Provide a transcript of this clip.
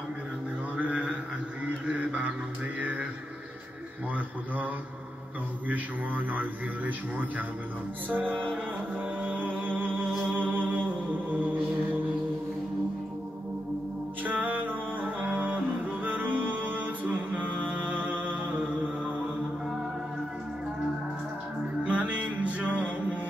بینندگان عزیز برنامه ماه خدا، دعاگوی شما، نایب زیاره شما کربلا. سلام آقا، کلان روبروتونم، من اینجا.